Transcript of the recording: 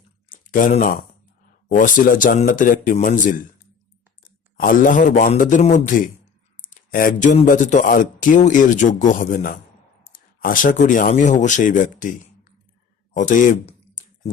কেননা ওয়াসিলা জান্নাতের একটি মঞ্জিল। আল্লাহর বান্দাদের মধ্যে একজন ব্যতীত আর কেউ এর যোগ্য হবে না। আশা করি আমি হব সেই ব্যক্তি। অতএব।